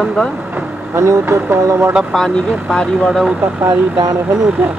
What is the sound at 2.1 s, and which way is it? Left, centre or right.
Speech, centre.